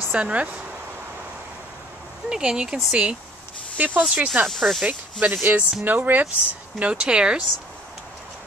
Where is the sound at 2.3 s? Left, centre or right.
Centre.